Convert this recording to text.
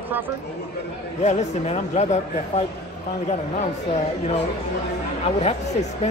Crawford? Yeah, listen, man, I'm glad that that fight finally got announced. You know, I would have to say Spence.